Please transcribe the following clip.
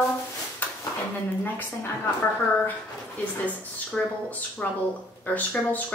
And then the next thing I got for her is this Scribble Scrabble.